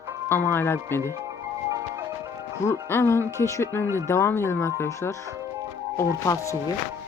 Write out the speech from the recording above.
Ama hala bitmedi. Hemen keşfetmemize devam edelim arkadaşlar. Orta Asya'yı.